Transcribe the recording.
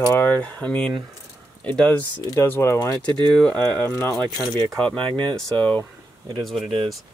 Hard. I mean, it does what I want it to do. I'm not like trying to be a cop magnet, so it is what it is.